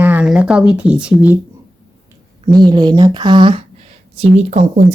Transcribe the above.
านและก็วิถีชีวิต นี่เลยนะคะ ชีวิตของคุณ